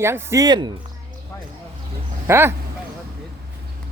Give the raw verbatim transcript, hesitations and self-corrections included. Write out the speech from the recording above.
หยังซีน ฮะ